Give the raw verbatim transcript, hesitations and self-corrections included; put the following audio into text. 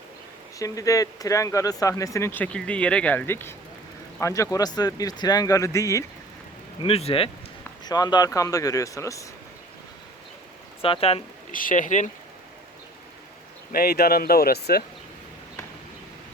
Şimdi de tren garı sahnesinin çekildiği yere geldik. Ancak orası bir tren garı değil, müze. Şu anda arkamda görüyorsunuz. Zaten şehrin meydanında orası.